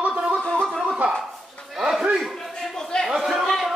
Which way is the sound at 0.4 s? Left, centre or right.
Left.